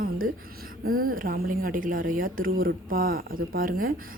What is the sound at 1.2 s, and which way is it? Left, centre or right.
Speech, right.